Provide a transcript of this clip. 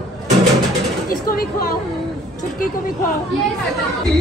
इसको भी खुआओ, छुटकी को भी खुआओ।